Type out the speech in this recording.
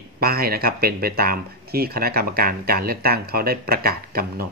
ป้ายนะครับเป็นไปตามที่คณะกรรมการการเลือกตั้งเขาได้ประกาศกำหนด